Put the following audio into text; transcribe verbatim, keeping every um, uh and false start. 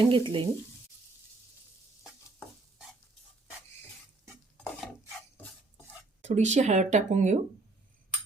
घेतलं मी. थोडीशी हळद टाकून घेऊ.